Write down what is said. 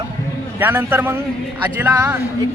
त्यानंतर मग आजीला एक.